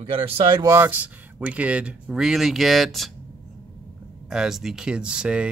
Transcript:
We got our sidewalks. We could really get, as the kids say,